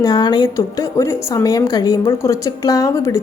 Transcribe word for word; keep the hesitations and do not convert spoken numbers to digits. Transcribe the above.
നാണയത്തൊട്ട് ഒരു സമയം കഴിയുമ്പോൾ കുറച്ച് ക്ലാവ് പിടിച്ച്.